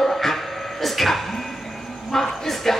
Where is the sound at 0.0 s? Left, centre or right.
Centre.